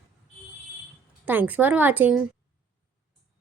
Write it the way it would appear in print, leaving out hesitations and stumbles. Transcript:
Thanks for watching.